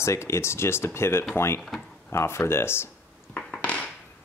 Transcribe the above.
It's just a pivot point for this.